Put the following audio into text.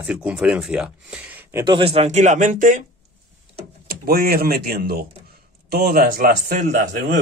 Circunferencia. Entonces, tranquilamente voy a ir metiendo todas las celdas de 9.